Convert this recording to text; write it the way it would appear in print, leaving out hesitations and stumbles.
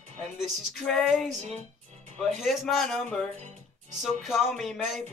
And this is crazy, but here's my number, so call me maybe.